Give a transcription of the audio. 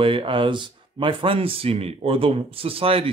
As my friends see me or the society.